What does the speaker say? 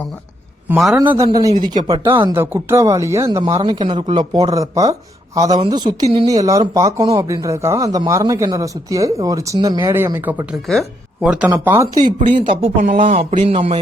மரண தண்டனை விதிக்கப்பட்ட அந்த குற்றவாளியை அந்த மரண கிணறுக்குள்ள போடுறப்ப அதை வந்து சுத்தி நின்று எல்லாரும் பார்க்கணும் அப்படின்றதுக்காக அந்த மரண கிணறை சுத்தி ஒரு சின்ன மேடை அமைக்கப்பட்டிருக்கு. ஒருத்தனை பார்த்து இப்படியும் தப்பு பண்ணலாம் அப்படின்னு நம்ம